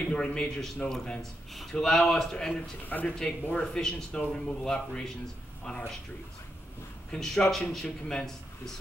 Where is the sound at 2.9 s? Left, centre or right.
Left.